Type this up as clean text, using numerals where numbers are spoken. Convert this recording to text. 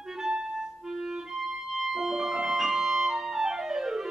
(no speech)